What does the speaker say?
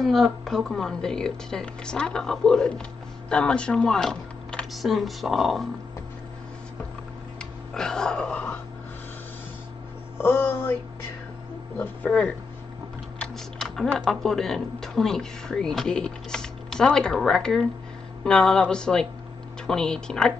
The Pokemon video today because I haven't uploaded that much in a while since like the first. I haven't uploaded in 23 days. Is that like a record? No, that was like 2018. I